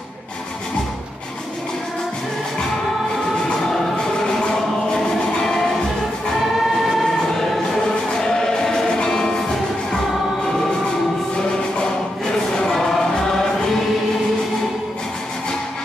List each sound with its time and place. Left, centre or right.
4.3 s music: centre
7.0 s choir: centre
9.0 s music: left
12.3 s choir: centre